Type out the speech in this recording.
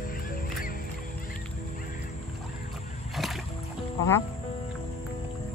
Còn không?